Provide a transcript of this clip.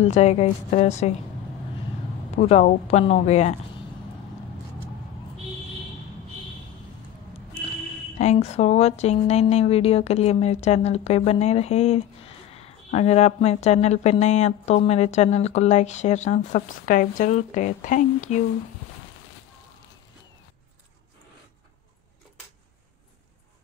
जाएगा इस तरह से, पूरा ओपन हो गया है। Thanks for watching. नई नई वीडियो के लिए मेरे चैनल पे बने रहे। अगर आप मेरे चैनल पे नए हैं तो मेरे चैनल को like, share and subscribe ज़रूर करें। Thank you.